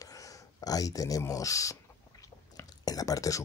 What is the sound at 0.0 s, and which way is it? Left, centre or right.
Speech, left.